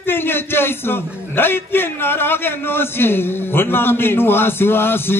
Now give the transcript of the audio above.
Tinye Jeiso, ndaityin arogenosiek, konamin wasiwasi.